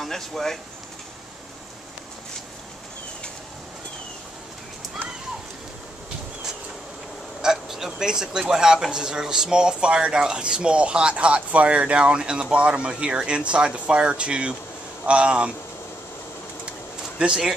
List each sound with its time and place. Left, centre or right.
0.0 s speech: centre
7.4 s speech: centre; by 15.5 s right
17.2 s speech: centre